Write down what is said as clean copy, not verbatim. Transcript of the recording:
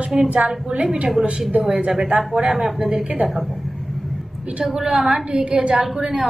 Minute জাল করলে পিঠাগুলো সিদ্ধ হয়ে যাবে। তারপরে আমি আপনাদেরকে দেখাবো। পিঠাগুলো আমার ঢেকে জাল করে নেওয়া।